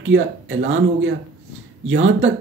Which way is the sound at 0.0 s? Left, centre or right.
Right.